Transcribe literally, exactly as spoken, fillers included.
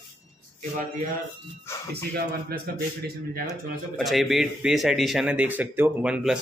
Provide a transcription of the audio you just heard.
के बाद भैया इसी का वन प्लस का बेस एडिशन मिल जाएगा चौदह सौ पचास रुपये का। अच्छा, ये बे, बेस एडिशन है, देख सकते हो वन प्लस।